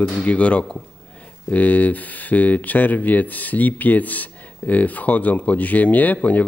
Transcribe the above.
Roku. W czerwiec, lipiec wchodzą pod ziemię, ponieważ